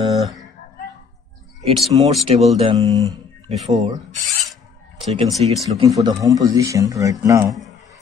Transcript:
It's more stable than before. So you can see it's looking for the home position right now.